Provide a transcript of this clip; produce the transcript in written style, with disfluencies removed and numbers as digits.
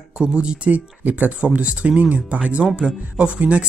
commodité. Les plateformes de streaming, par exemple, offrent une